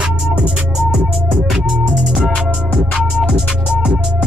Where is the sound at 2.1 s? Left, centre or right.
Centre.